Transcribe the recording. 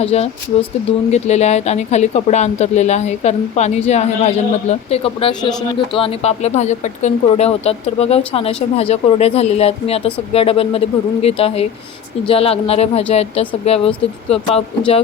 भाज्या व्यवस्थित धुवून घेतलेल्या आहेत आणि खाली कपडा अंतरलेला आहे, कारण पाणी जे आहे भाज्यांमधलं ते कपडा शोषून घेतो आणि आपल्या भाज्या पटकन कोरड्या होतात. तर बघा, छान अशा भाज्या कोरड्या झालेल्या आहेत. मी आता सगळ्या डब्यांमध्ये भरून घेत आहे. ज्या लागणाऱ्या भाज्या आहेत त्या सगळ्या व्यवस्थित ज्या.